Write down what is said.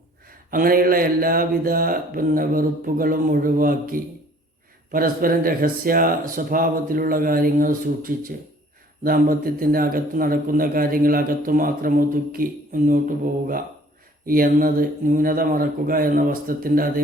അങ്ങനെയുള്ള എല്ലാവിധ വെറുപ്പുകളും ഒഴിവാക്കി പരസ്പരം രഹസ്യ സ്വഭാവത്തിലുള്ള കാര്യങ്ങൾ സൂക്ഷിച്ച് ദാമ്പത്യത്തിന്റെ അകത്ത് നടക്കുന്ന കാര്യങ്ങൾ അകത്തു മാത്രം ഒതുക്കി മുന്നോട്ട് പോവുക എന്നത് ന്യൂനത മറക്കുക എന്ന വസ്ത്രത്തിന്റെ അതേ.